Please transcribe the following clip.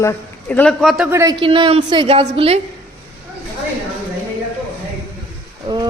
এগুলো কত করে কিনে আনছে গাছগুলি? ও।